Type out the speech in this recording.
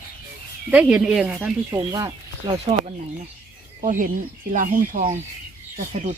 ได้เห็นเองค่ะท่านผู้ชมว่าเราชอบอันไหนเนาะ พอเห็นศิลาหุ้มทอง จะสะดุด